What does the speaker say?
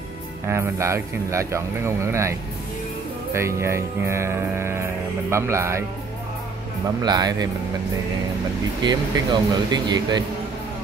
Mình lỡ chọn cái ngôn ngữ này thì mình bấm lại thì mình đi kiếm cái ngôn ngữ tiếng Việt đi.